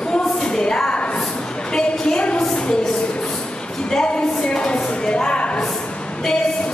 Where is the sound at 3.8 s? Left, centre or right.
Centre.